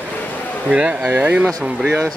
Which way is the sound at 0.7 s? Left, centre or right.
Centre.